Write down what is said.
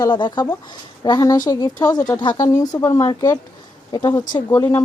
দেখাবো। রাহানা এসে gift house, এটা ঢাকা new super market, এটা হচ্ছে গলি নাম্বার।